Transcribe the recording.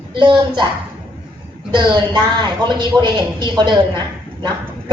เริ่มจะ เดินได้ เพราะเมื่อกี้โค้ชเอเห็นพี่เขาเดินนะเนาะ